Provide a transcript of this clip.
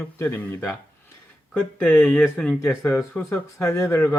6절입니다. 그때 예수님께서 수석 사제들과